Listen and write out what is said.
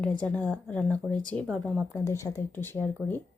রেজালা রান্না করেছি, ভাবলাম আপনাদের সাথে একটু শেয়ার করি।